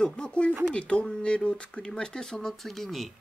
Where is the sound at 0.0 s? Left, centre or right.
Centre.